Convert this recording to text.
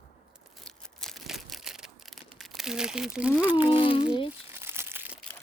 Dobra, to muszę otworzyć.